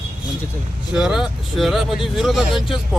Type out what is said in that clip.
शहरामध्ये विरोधकांचेच.